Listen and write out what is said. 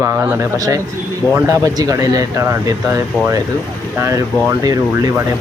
വാങ്ങുന്നുണ്ട്. പക്ഷേ ബോണ്ട ബജ്ജി കടയിലായിട്ടാണ് അടുത്തത് പോയത്. ഞാനൊരു ബോണ്ടയും ഒരു ഉള്ളി വടയും.